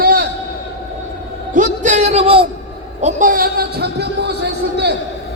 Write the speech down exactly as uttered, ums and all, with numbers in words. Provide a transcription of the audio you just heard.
그때 여러분 엄마야 나 창평 했을 때.